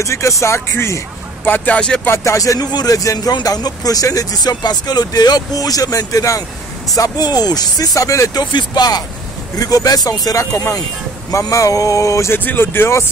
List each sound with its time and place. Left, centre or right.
0.0 s speech: left
1.4 s speech: left
2.0 s speech: left
7.0 s speech: left
8.4 s speech: left
9.6 s speech: left
12.4 s speech: left